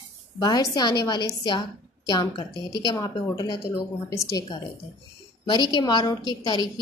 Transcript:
बाहर से आने वाले सियाह क़याम करते हैं, ठीक है। वहाँ पे होटल है तो लोग वहाँ पे स्टे कर रहे होते हैं। मरी के माल रोड की एक तारीखी।